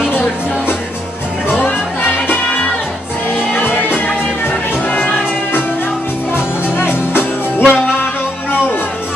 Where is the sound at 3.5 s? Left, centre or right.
Left.